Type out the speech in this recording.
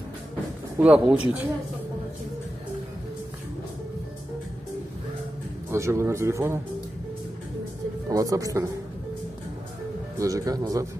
Куда получить? Зачем номер телефона? WhatsApp, что ли? Подожди-ка, назад.